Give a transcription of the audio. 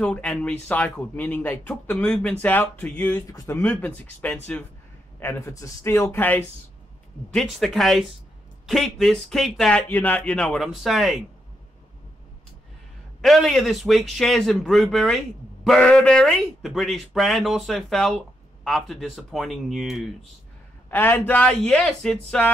And recycled, meaning they took the movements out to use because the movement's expensive, and if it's a steel case, ditch the case, keep this, keep that, you know what I'm saying. Earlier this week, shares in Burberry, the British brand, also fell after disappointing news. And yes, it's